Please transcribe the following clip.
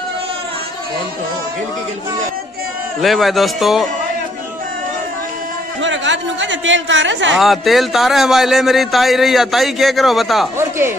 ले भाई दोस्तों, हाँ तेल तारे हैं भाई। ले मेरी ताई रही है, ताई क्या करो बता। और के।